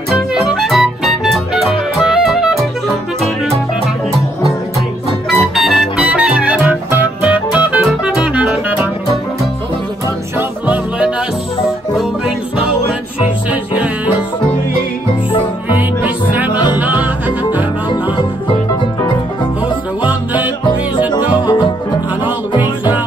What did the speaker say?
So there's a bunch of loveliness who means no when she says yes. Sweet Miss Emmeline, Emmeline, who's the one that we adore, and all the bees.